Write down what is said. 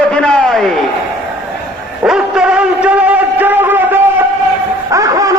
নাই। উত্তরাঞ্চলের জেলাগুলোতে এখন।